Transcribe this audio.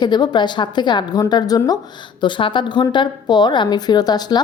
দেবো প্রায় 7 থেকে 8 ঘন্টার জন্য। তো 7-8 ঘন্টার পর আমি ফেরত আসলাম।